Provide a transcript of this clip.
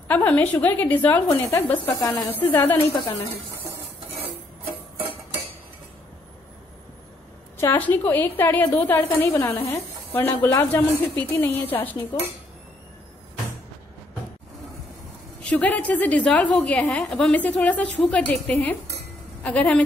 अब हमें शुगर के डिसॉल्व होने तक बस पकाना है, उससे ज्यादा नहीं पकाना है। चाशनी को एक ताड़ या दो ताड़ का नहीं बनाना है, वरना गुलाब जामुन फिर पीती नहीं है चाशनी को। शुगर अच्छे से डिसॉल्व हो गया है। अब हम इसे थोड़ा सा छू कर देखते हैं। अगर हमें